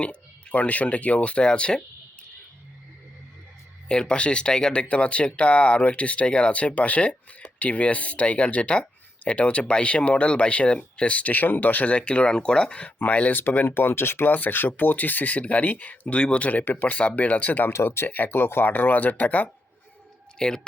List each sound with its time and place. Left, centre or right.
0.0 s speech: centre
3.8 s speech: centre
17.7 s speech: left
20.4 s speech: centre